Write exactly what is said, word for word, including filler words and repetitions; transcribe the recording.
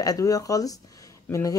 أدوية خالص، من غير.